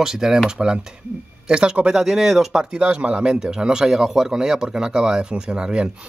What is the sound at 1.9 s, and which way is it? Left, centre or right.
Speech, centre.